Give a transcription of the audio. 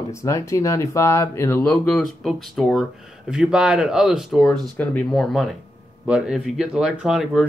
It's $19.95 in a Logos bookstore. If you buy it at other stores, it's going to be more money. But if you get the electronic version,